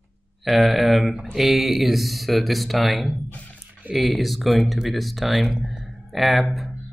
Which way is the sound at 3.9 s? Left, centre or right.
Centre.